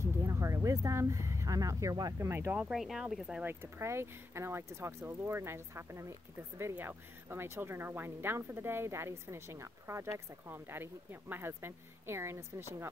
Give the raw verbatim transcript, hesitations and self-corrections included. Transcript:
Can gain a heart of wisdom. I'm out here walking my dog right now because I like to pray and I like to talk to the Lord, and I just happen to make this video. But my children are winding down for the day. Daddy's finishing up projects. I call him Daddy. He, you know, my husband, Aaron, is finishing up